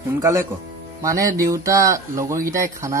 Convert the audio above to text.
সোনকালে ক। মানে দেউতা, লগৰকেইটাই খানা।